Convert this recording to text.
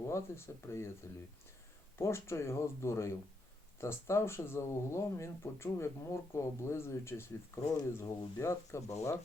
Приятелеві, пощо його здурив. Та ставши за углом, він почув, як Мурко, облизуючись від крові з голуб'ятка, балакає.